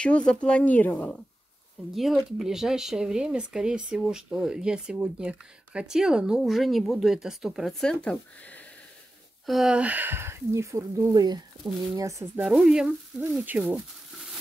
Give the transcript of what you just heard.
Что запланировала делать в ближайшее время? Скорее всего, что я сегодня хотела, но уже не буду это 100%. Не фурдулы у меня со здоровьем, но ничего.